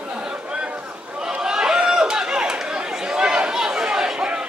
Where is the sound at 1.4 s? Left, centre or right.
Centre.